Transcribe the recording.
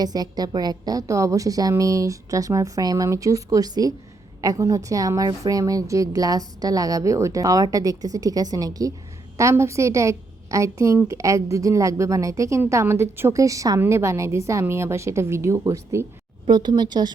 আছে একটার পর একটা। তো অবশেষে আমি চশমার ফ্রেম আমি চুজ করছি। এখন হচ্ছে আমার ফ্রেমের যে গ্লাসটা লাগাবে ওইটা পাওয়ারটা দেখতেছে ঠিক আছে নাকি। তা আমি ভাবছি এটা I think 1-2 দিন লাগবে বানাইতে, কিন্তু আমাদের চোখের সামনে বানাই দিছে। আমি আবার সেটা ভিডিও করছি। প্রথমে চশমা।